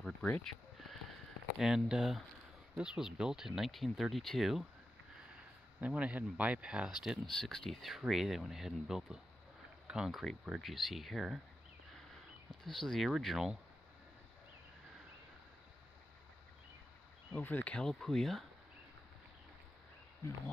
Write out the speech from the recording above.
Bridge. And this was built in 1932. They went ahead and bypassed it in 63. They went ahead and built the concrete bridge you see here. But this is the original over the Calapooia.